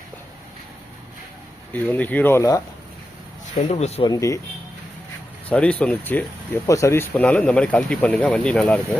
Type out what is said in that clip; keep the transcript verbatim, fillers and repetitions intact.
இது வந்து ஹீரோவில் Splendor plus வண்டி சர்வீஸ் வந்துச்சு. எப்போ சர்வீஸ் பண்ணாலும் இந்த மாதிரி கழட்டி பண்ணுங்கள், வண்டி நல்லாயிருக்கும்.